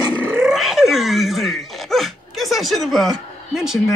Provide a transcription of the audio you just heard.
Crazy. Guess I should have mentioned that.